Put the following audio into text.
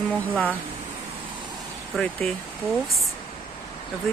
Могла пройти повз.